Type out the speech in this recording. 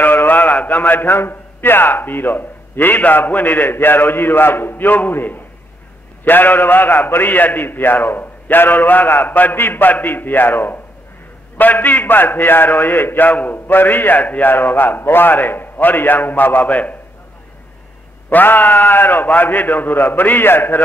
တော်တော်ကကမ္မထံပြပြီးတော့ရိပ်သာဖွင့်နေတဲ့ဆရာတော်ကြီးတစ်ပါးကိုပြောဘူးတယ်။ဆရာတော်တစ်ပါးကပရိယတ္တိဆရာတော်၊ဆရာတော်တစ်ပါးကပဋိပတ်တိဆရာတော်။ပဋိပတ်ဆရာတော်ရဲ့အကြောင်းကိုပရိယဆရာတော်ကသွားတယ်။ဟောဒီရန်ကုန်မှာပါပဲ။သွားတော့ဘာဖြစ်တုံးဆိုတော့ပရိယဆ